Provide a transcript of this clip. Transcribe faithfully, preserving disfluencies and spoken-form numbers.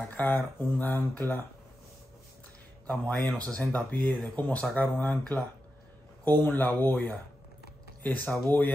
Sacar un ancla. Estamos ahí en los sesenta pies de cómo sacar un ancla con la boya. Esa boya.